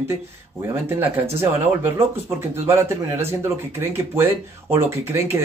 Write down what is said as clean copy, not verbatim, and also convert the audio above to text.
Obviamente en la cancha se van a volver locos, porque entonces van a terminar haciendo lo que creen que pueden o lo que creen que